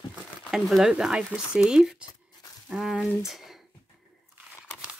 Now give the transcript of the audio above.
envelope that I've received, and